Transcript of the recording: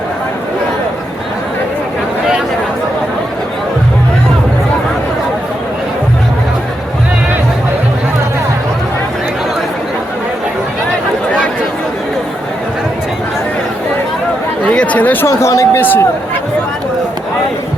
এদিকে ছেলের সংখ্যা অনেক বেশি।